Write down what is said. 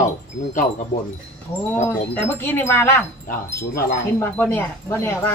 19 19 กับบน โอ้ ครับผม แต่เมื่อกี้นี่มาล่าง ศูนย์มาล่าง เห็นบ่ บ่แน่ บ่แน่ว่า